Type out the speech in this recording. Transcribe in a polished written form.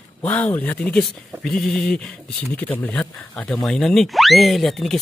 Wow, lihat ini guys. Widih, di sini kita melihat ada mainan nih. Lihat ini guys.